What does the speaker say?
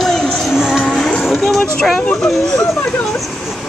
Look how much traffic is. Oh my gosh.